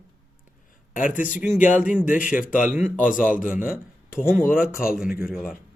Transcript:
Ertesi gün geldiğinde şeftalinin azaldığını, tohum olarak kaldığını görüyorlar.